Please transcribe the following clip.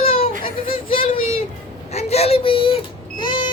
Hello, and this is Jelly and Jellyby.